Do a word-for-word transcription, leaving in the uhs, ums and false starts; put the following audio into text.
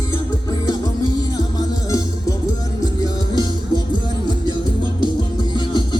ไม่อยากเอาเมียมาเลยบอกเพื่อนมันเยอะบอกเพื่อนมันเยอะว่าผัวเมีย